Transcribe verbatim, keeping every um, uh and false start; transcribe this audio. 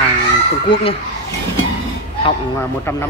Hàng Trung Quốc nhé, họng một trăm năm.